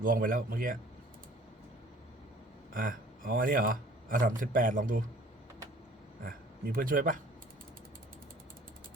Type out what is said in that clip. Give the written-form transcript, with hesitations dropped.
ลวงไปแล้วเมื่อกี้ อ่ะอ๋ออันนี้เหรออ่ะ38ลองดู อ่ะ มีเพื่อนช่วยปะ